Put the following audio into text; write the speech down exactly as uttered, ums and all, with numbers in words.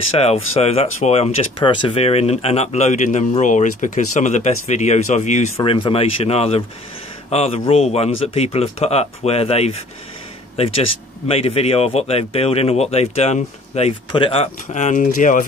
Myself, so that's why I'm just persevering and, and uploading them raw, is because some of the best videos I've used for information are the are the raw ones that people have put up, where they've they've just made a video of what they've built or what they've done, they've put it up, and yeah, I've